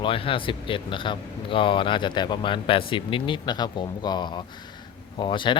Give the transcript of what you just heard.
151 นะครับ ก็น่าจะแต่ประมาณ 80 นิดๆนะครับผมก็ พอใช้ได้